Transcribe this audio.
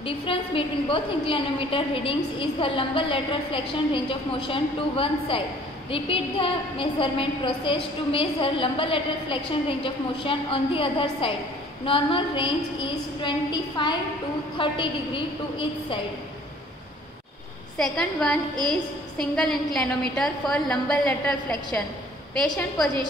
Difference between both inclinometer readings is the lumbar lateral flexion range of motion to one side. Repeat the measurement process to measure lumbar lateral flexion range of motion on the other side. Normal range is 25 to 30 degree to each side. Second one is single inclinometer for lumbar lateral flexion. Patient position.